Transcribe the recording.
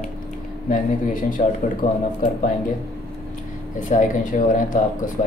Magnification shortcut को on off कर पाएंगे। ऐसे आइकन शो हो रहे हैं तो आपको स्वाइप।